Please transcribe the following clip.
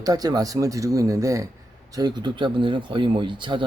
달째 말씀을 드리고 있는데 저희 구독자분들은 거의 뭐 2차전.